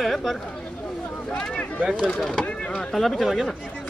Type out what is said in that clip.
है पर हाँ, तला भी चला गया ना।